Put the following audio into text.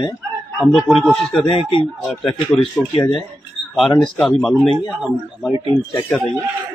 हम लोग पूरी कोशिश कर रहे हैं कि ट्रैफिक को रिस्टोर किया जाए। कारण इसका अभी मालूम नहीं है, हमारी टीम चेक कर रही है।